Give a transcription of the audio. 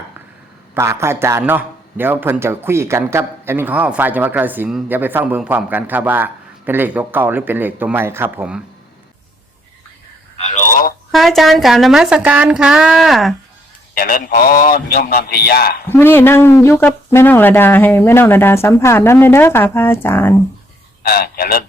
ปากพระอาจารย์เนาะ เดี๋ยวเพิ่นจะคุยกันกับแอดมินของเฮาฝ่ายจังหวัดกาฬสินธุ์ เดี๋ยวไปฟังเบิ่งพร้อมกันครับว่าเป็นเลขตัวเก่าหรือเป็นเลขตัวใหม่ครับผม ฮัลโหล พระอาจารย์กราบนมัสการค่ะ เจริญพร โยมนนทิยา มื้อนี้นั่งอยู่กับแม่น้องระดา ให้แม่น้องระดาสัมภาษณ์นำแหน่เด้อค่ะพระอาจารย์ เจริญ